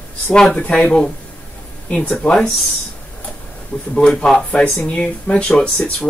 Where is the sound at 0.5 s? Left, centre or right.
Left.